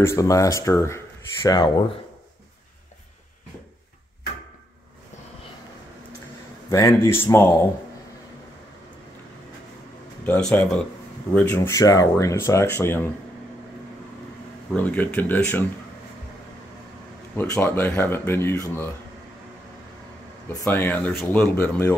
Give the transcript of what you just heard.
Here's the master shower. Vanity small. It does have an original shower, and it's actually in really good condition. Looks like they haven't been using the fan. There's a little bit of mildew.